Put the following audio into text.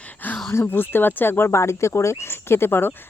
বুঝতে পারছো, একবার বাড়িতে করে খেতে পারো।